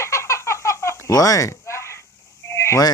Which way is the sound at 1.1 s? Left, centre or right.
Left.